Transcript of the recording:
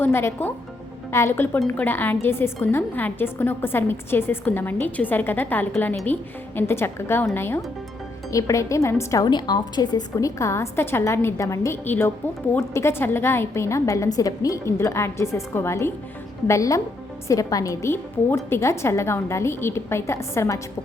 వరకు యాలకుల పొడిని కూడా యాడ్ చేసేసుకుందాం. యాడ్ చేసుకుని ఒక్కసారి మిక్స్ చేసేసుకుందామండి. చూసారు కదా తాలికలు అనేవి ఎంత చక్కగా ఉన్నాయో. ఇప్పుడైతే మనం స్టవ్ని ఆఫ్ చేసేసుకుని కాస్త చల్లారనిద్దామండి. ఈలోపు పూర్తిగా చల్లగా అయిపోయిన బెల్లం సిరప్ని ఇందులో యాడ్ చేసేసుకోవాలి. బెల్లం సిరప్ అనేది పూర్తిగా చల్లగా ఉండాలి. ఈ టిప్ అయితే అస్సలు మర్చిపోకండి.